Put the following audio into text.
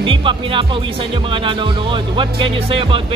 Hindi pa pinapawisan yung mga nanonood. What can you say about